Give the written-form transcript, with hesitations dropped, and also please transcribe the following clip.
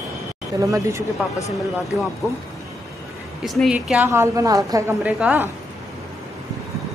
चलो मैं दिशु के पापा से मिलवाती हूँ आपको। इसने ये क्या हाल बना रखा है कमरे का।